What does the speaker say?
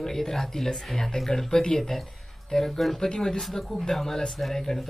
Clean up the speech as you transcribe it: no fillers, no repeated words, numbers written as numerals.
येत राहतीलच. आणि आता गणपती येत आहेत, तर गणपतीमध्ये सुद्धा खूप धमाल असणार आहे. गणपती.